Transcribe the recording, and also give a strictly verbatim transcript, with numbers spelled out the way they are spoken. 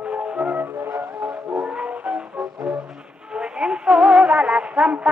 Suenen todas las campanas.